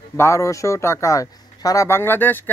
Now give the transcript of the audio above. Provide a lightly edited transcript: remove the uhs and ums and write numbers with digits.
1200 টাকায় সারা বাংলাদেশ।